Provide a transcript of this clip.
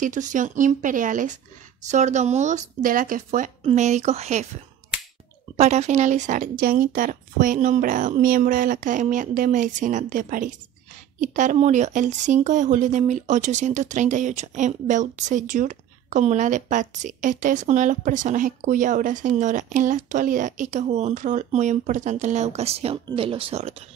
Institución Imperiales Sordomudos, de la que fue médico jefe. Para finalizar, Jean Itard fue nombrado miembro de la Academia de Medicina de París. Itard murió el 5 de julio de 1838 en Beauséjour, comuna de Patsy. Este es uno de los personajes cuya obra se ignora en la actualidad y que jugó un rol muy importante en la educación de los sordos.